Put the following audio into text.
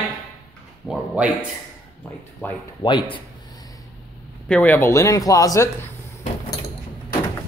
More white, white, white, white. Here we have a linen closet.